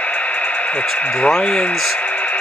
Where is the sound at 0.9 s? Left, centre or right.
Left.